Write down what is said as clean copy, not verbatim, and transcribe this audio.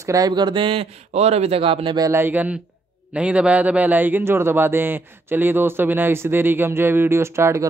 Subscribe कर दें और अभी तक आपने बेल आइकन नहीं दबाया तो बेल आइकन जोर दबा दें। चलिए दोस्तों, बिना किसी देरी के हम जो है वीडियो स्टार्ट कर।